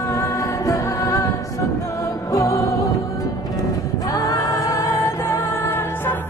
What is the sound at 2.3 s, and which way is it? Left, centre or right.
Music, left.